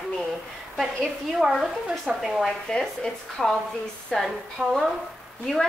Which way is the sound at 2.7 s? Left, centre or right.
Centre.